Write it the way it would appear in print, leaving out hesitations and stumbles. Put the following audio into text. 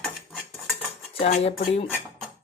ചായപ്പൊടിയും.